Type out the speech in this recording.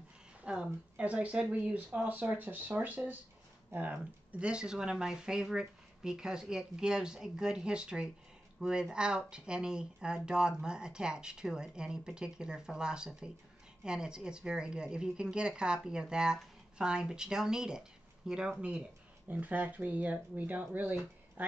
As I said, we use all sorts of sources. This is one of my favorite because it gives a good history without any dogma attached to it, any particular philosophy. And it's very good. If you can get a copy of that, fine, but you don't need it. You don't need it. In fact, we don't really,